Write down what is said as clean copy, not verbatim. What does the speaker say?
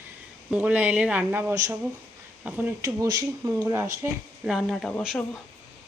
মঙ্গলা এলে রান্না বসাবো, এখন একটু বসি, মঙ্গলা আসলে রান্নাটা বসাবো।